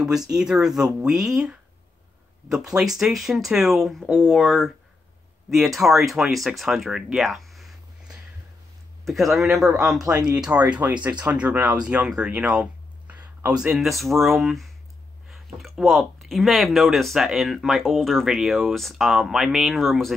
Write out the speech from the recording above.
It was either the Wii, the PlayStation 2, or the Atari 2600, yeah. Because I remember playing the Atari 2600 when I was younger, you know. I was in this room. Well, you may have noticed that in my older videos, my main room was a